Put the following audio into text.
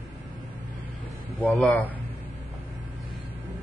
Voila.